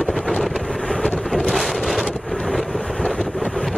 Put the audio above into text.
(no speech)